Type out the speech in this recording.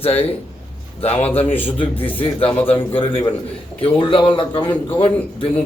চাই দামাদামি সুযোগ দিছি, দামাদামি করে নেবেন। কেউ উল্টা পাল্টা কমেন্ট করবেন দিমু।